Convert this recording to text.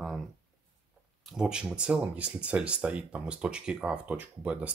В общем и целом, если цель стоит там из точки А в точку Б.